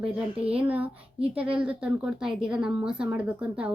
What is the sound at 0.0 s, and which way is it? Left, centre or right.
Speech, centre.